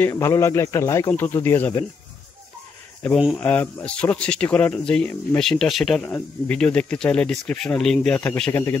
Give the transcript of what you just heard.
ভালো লাগলে একটা লাইক অন্তত দিয়ে যাবেন এবং স্রোত সৃষ্টি করার যেই মেশিনটা সেটার ভিডিও দেখতে চাইলে ডিসক্রিপশনে লিঙ্ক দেওয়া থাকবে, সেখান থেকে।